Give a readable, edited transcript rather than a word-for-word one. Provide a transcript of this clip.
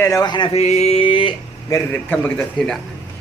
لو إحنا في قرب كم قدرت هنا.